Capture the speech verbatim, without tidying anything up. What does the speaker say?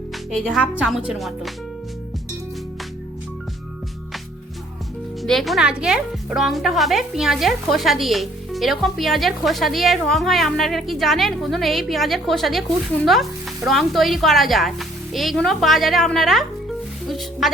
এই যে হাফ চামচের মতো। দেখুন আজকে রংটা হবে পেঁয়াজের খোসা দিয়ে। এরকম পেঁয়াজের খোসা দিয়ে রং হয়, আপনারা কি জানেন? কোনো এই পেঁয়াজের খোসা দিয়ে খুব সুন্দর রং তৈরি করা যায়। এইগুলো বাজারে আপনারা।